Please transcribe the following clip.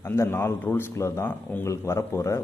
அந்த 4 ரூல்ஸ்குள்ளே தான் உங்களுக்கு வரப்போகிற.